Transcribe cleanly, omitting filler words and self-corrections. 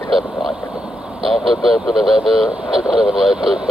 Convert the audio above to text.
7 right. Alpha Delta November, 67 right.